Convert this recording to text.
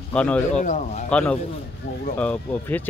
Còn ở phía.